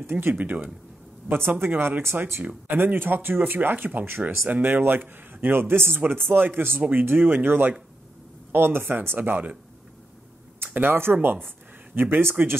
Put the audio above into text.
Think you'd be doing, but something about it excites you. And then you talk to a few acupuncturists and they're like, you know, this is what it's like, this is what we do, and you're like on the fence about it. And now after a month, you basically just